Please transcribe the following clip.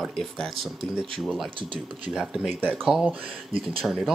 if that's something that you would like to do. But you have to make that call. You can turn it on.